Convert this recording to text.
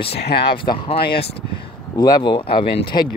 Have the highest level of integrity.